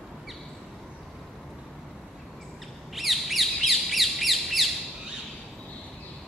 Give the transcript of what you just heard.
(no speech)